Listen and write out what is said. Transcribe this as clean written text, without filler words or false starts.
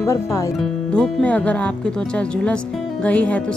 Number 5, धूप में अगर आपकी त्वचा झुलस गई है तो।